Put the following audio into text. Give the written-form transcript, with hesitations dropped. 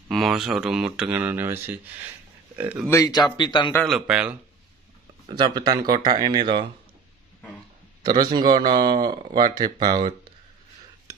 Mosok udah mudeng ngene wis sih. Bayi capitan tok lho, Pel. Capitan kotak ini to. Terus engko ono wadah baut.